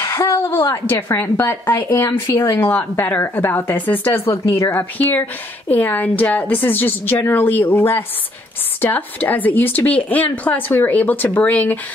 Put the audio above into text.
Hell of a lot different, but I am feeling a lot better about this. This does look neater up here, and this is just generally less stuffed as it used to be. And plus, we were able to bring